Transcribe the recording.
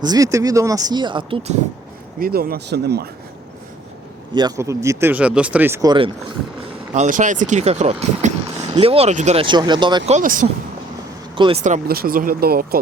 Звідти відео у нас є, а тут відео в нас ще нема. Як отут дійти вже до Стрийського ринку. А лишається кілька кроків. Ліворуч, до речі, оглядове колесо. Колись треба буде ще з оглядового колеса.